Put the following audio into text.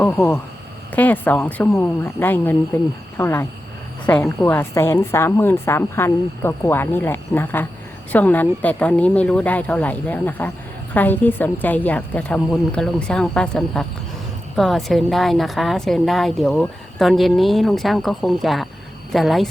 โอ้โห แค่2 ชั่วโมงอะได้เงินเป็นเท่าไหร่แสนกว่า133,000กว่าๆนี่แหละนะคะ ช่วงนั้นแต่ตอนนี้ไม่รู้ได้เท่าไหร่แล้วนะคะ ใครที่สนใจอยากจะทำบุญกับลุงช่างป้าสวนผัก ก็เชิญได้นะคะ เชิญได้เดี๋ยวตอนเย็นนี้ลุงช่างก็คงจะไลฟ์